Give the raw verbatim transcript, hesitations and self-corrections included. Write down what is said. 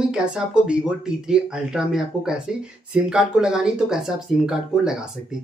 कैसे आपको Vivo T three Ultra में आपको कैसे सिम कार्ड को लगानी, तो कैसे आप सिम कार्ड को लगा सकते हैं।